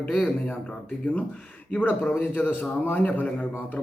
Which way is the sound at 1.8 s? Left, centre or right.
Left.